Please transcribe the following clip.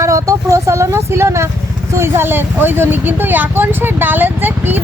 আর অত প্রচলনও ছিল না চুই ঝালের, ওই জন্যই। কিন্তু এখন সে ডালের যে কি